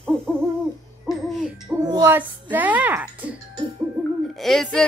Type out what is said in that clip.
What's that? It's